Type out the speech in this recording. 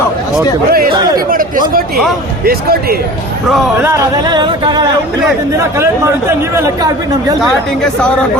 Okay. ಎಷ್ಟು ಕೋಟಿ ಮಾಡುತ್ತೆ? ಎಷ್ಟು ಕೋಟಿ? ಎಷ್ಟು ಕೋಟಿ? ಬ್ರೋ, ಅದೆಲ್ಲ ಹೇಳಕ್ಕಾಗಲ್ಲ. ಇವತ್ತಿನ ದಿನ ಕಲೆಕ್ಟ್ ಮಾಡುತ್ತೆ, ನೀವೇ ಲೆಕ್ಕ ಹಾಕ್ಬಿಟ್ಟು ನಮ್ಗೆ. ಸ್ಟಾರ್ಟಿಂಗ್ 1000.